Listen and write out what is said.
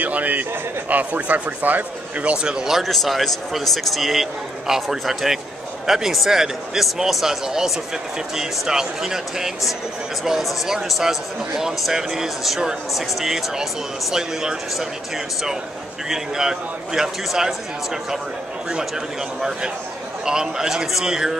On a 45-45, and we've also got the larger size for the 68 45 tank. That being said, this small size will also fit the 50 style peanut tanks, as well as this larger size will fit the long 70s, the short 68s, or also the slightly larger 72s. So you're getting, you have two sizes, and it's going to cover pretty much everything on the market. As you can see here,